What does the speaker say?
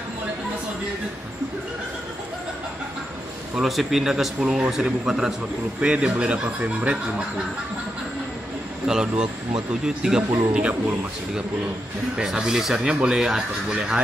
Kalau se pindah ke 1440p, dia boleh dapat frame rate 50. Kalau 2,7, 30. 30 maksimal. 30 FPS. Stabilizernya boleh atur, boleh high.